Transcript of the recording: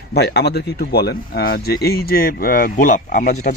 ভাই, আমাদেরকে একটু বলেন যে এই যে গোলাপ আমরা যেটা